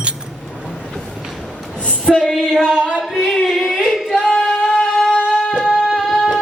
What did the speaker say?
सह्याद्रीच्या.